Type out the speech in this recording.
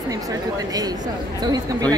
Name starts with an A, so he's gonna be like.